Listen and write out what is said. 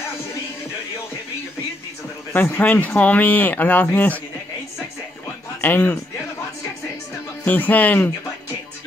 My friend told me about this, and he said